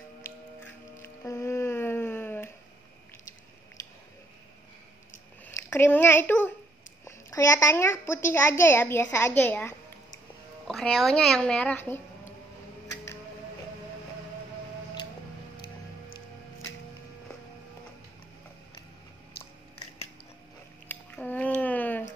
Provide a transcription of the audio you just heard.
Krimnya itu kelihatannya putih aja ya, biasa aja ya. Oreo-nya yang merah nih.